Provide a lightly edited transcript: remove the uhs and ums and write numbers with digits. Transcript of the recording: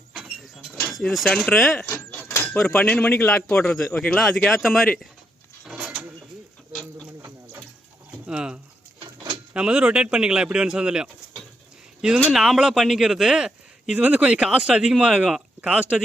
இது சென்ட்ரு. ஒரு 12 மணிக்கு லாக் போடுறது, ஓகேங்களா? அதுக்கு ஏற்ற மாதிரி 2 மணிக்கு மேலே. நம்ம வந்து ரொட்டேட் பண்ணிக்கலாம் எப்படி வேணும் சொன்னாலும். இது வந்து நாமளாக பண்ணிக்கிறது. இது வந்து கொஞ்சம் காஸ்ட் அதிகமாக ஆகும். காஸ்ட்.